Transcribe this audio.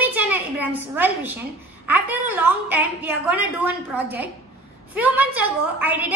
Channel Ibrahim's World Vision. After a long time, we are gonna do one project. Few months ago, I did